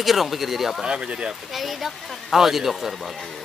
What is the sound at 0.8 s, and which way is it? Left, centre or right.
Speech, right.